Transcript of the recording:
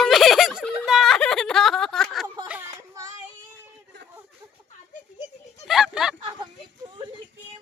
না। আমি ফুলকে।